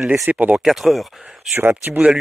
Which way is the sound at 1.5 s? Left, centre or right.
Right.